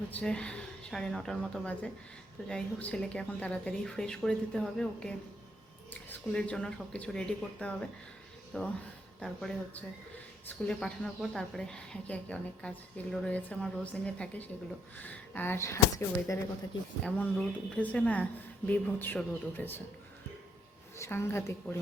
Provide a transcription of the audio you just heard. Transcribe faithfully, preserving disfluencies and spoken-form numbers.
হচ্ছে সাড়ে নটার মতো বাজে। তো যাই হোক, ছেলেকে এখন তাড়াতাড়ি ফ্রেশ করে দিতে হবে, ওকে স্কুলের জন্য সব কিছু রেডি করতে হবে। তো তারপরে হচ্ছে স্কুলে পাঠানোর পর তারপরে একে একে অনেক কাজ যেগুলো রয়েছে আমার রোজ দিনে থাকে সেগুলো। আর আজকে ওয়েদারের কথা কি, এমন রোদ উঠেছে না, বীভৎস রোদ উঠেছে, সাংঘাতিক পরিমাণ।